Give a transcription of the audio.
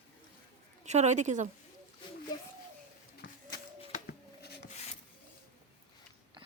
সরো, ওইদিকে যাও।